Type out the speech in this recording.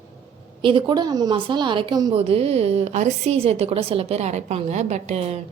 இது கூட நம்ம மசாலா அரைக்கும் போது அரிசி சேர்த்து கூட சில பேர் அரைப்பாங்க. பட்டு.